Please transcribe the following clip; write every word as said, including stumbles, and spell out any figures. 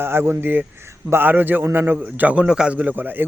আগুন দিয়ে বা আরও যে অন্যান্য জঘন্য কাজগুলো করা।